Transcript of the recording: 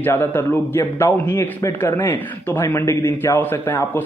ज्यादातर लोग gap down ही expect कर रहे हैं। तो भाई मंडे के दिन क्या हो सकता है आपको।